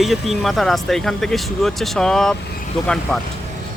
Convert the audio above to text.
এই যে তিন মাথা রাস্তা, এখান থেকে শুরু হচ্ছে সব দোকানপাট।